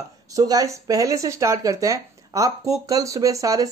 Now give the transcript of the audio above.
So guys, पहले से start करते हैं। आपको कल सुबह साढ़े